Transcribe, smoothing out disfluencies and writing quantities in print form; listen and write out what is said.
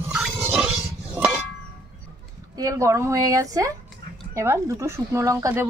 তেল গরম হয়ে গেছে, এবার দুটো শুকনো লঙ্কা দেব।